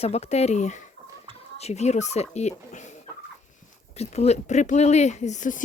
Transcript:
Бактерії чи віруси і приплили з сусіднього.